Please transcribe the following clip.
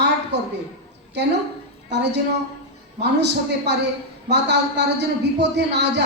করবে। কেন? তারা যেন মানুষ হতে পারে বা তারা যেন বিপথে না যায়।